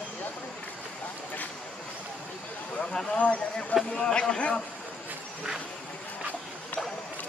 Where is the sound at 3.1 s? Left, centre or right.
Left.